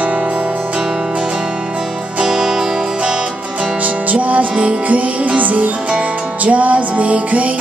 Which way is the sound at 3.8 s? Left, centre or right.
Right.